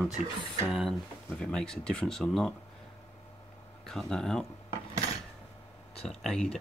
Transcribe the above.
Mounted fan, whether it makes a difference or not. Cut that out to aid.